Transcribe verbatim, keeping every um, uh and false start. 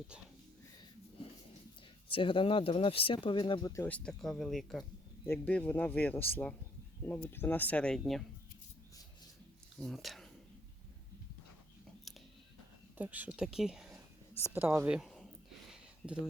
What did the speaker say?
Це гранада, вона вся повинна бути ось така велика, якби вона виросла. Мабуть, вона середня. От. Так що такі справи, друзі.